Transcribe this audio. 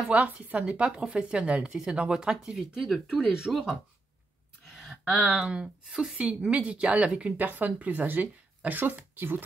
Voir si ça n'est pas professionnel, si c'est dans votre activité de tous les jours, un souci médical avec une personne plus âgée, la chose qui vous